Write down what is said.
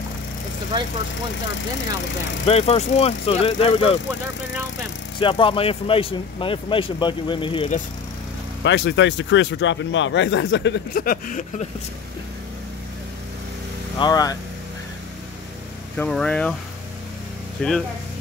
It's the very first one that's ever been in Alabama. Very first one? So yep, there we go. First one ever been in Alabama. See, I brought my information bucket with me here. That's actually thanks to Chris for dropping them off, right? All right. Come around. See this?